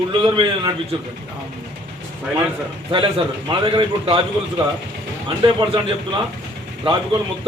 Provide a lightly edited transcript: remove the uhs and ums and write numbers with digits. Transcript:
Bulldozer మీద నడిపించారు silencer. మన దగ్గర ఇప్పుడు ట్రాఫిక్ వాళ్ళు కూడా 100% చెప్తున్నా, ట్రాఫిక్ వాళ్ళు మొత్తం.